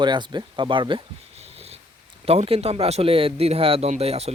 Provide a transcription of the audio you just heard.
আসবে বা বাড়বে, তখন কিন্তু আমরা আসলে দ্বিধা দ্বন্দ্বে আসলে।